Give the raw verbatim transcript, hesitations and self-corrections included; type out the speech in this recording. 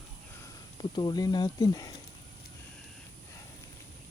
Putulin natin.